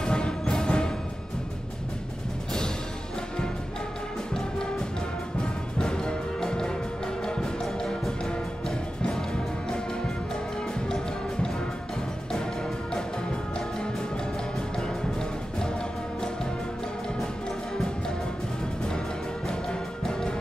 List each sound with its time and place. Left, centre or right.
0.0 s music: centre
5.8 s music: centre
19.7 s music: centre